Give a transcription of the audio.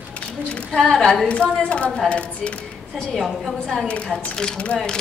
기분 좋다라는 선에서만 받았지 사실 영평상의 가치는 정말.